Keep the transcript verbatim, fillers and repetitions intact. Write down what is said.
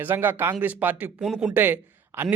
నిజంగా కాంగ్రెస్ పార్టీ పూనుకుంటే అన్ని.